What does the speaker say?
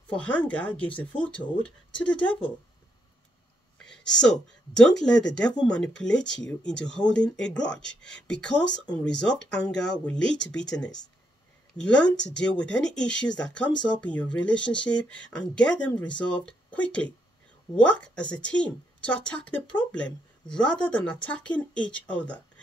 For anger gives a foothold to the devil. So don't let the devil manipulate you into holding a grudge, because unresolved anger will lead to bitterness. Learn to deal with any issues that comes up in your relationship and get them resolved quickly. Work as a team to attack the problem rather than attacking each other.